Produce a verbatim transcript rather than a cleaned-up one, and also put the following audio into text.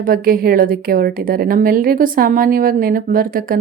ಬಗ್ಗೆ ಹೇಳೋದಕ್ಕೆ ಹೊರಟಿದ್ದಾರೆ. ನಮ್ಮೆಲ್ಲರಿಗೂ ಸಾಮಾನ್ಯವಾಗಿ ನೆನಪು ಬರ್ತಕ್ಕಂಥ.